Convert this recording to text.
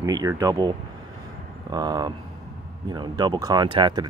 Meet your double, you know, double contact at a